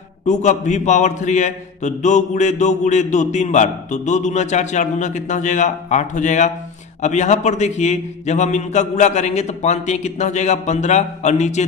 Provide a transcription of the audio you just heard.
2 का भी पावर 3 है, तो 2 गुणे 2 गुणे 2 3 बार, तो 2 दूना 4, 4 दूना कितना हो जाएगा 8 हो जाएगा। अब यहाँ पर देखिए जब हम इनका गुणा करेंगे तो 5 3 कितना हो जाएगा 15 और नीचे।